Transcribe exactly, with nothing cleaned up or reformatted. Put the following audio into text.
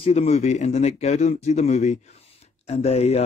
See the movie, and then they go to see the movie, and they. Uh,